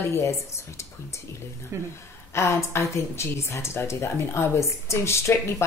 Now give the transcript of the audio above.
Years, sorry to point at you, Luna, and I think, geez, how did I do that? I mean, I was do strictly by